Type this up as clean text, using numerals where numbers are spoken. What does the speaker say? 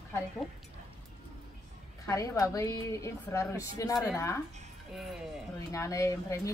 खारैखौ खारै होबा बै एंखुरा रुइसिगोन आरो ना। रुइनानै ओमफ्राय।